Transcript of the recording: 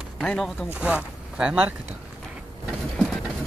Най-новата му кола. Каква е марката?